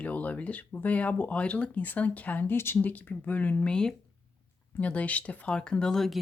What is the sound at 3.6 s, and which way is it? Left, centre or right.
Speech, centre.